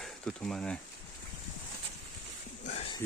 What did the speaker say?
Тут у мене.